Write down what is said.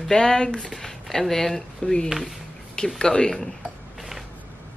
Bags, and then we keep going.